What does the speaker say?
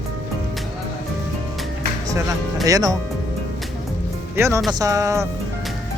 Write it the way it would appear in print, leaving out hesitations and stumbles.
Sana. Ayan oh. Ayan oh, nasa.